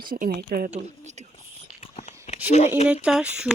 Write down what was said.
İneklere doğru gidiyoruz. Şimdi inekler şu.